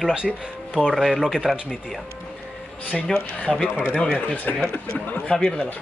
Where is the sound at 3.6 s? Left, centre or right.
Right.